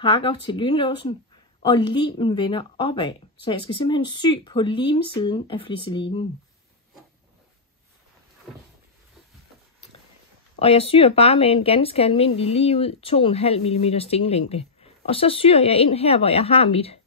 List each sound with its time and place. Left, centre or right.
0.0 s speech: centre
8.5 s a sound: centre
10.6 s speech: centre